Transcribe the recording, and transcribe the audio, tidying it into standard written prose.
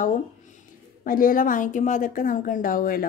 മല്ലിയില വാങ്ങിക്കുമ്പോൾ അതൊക്കെ നമുക്ക് ഉണ്ടാവുമല്ലോ.